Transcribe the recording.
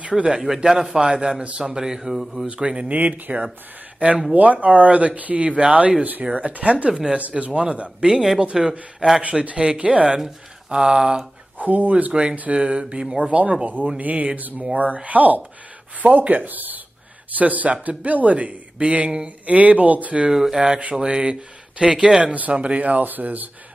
Through that. You identify them as somebody who's going to need care. And what are the key values here? Attentiveness is one of them. Being able to actually take in who is going to be more vulnerable, who needs more help. Focus, susceptibility, being able to actually take in somebody else's